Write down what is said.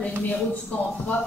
Le numéro du contrat.